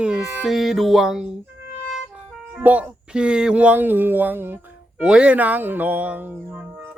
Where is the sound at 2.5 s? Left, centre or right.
Right.